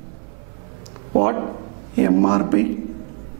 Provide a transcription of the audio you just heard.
What? MRP.